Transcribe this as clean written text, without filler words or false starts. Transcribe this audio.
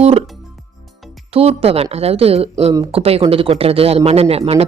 தூர்ப்பவன், அதாவது குப்பையை கொண்டு வந்து கொட்டுறது, அது மண்ணை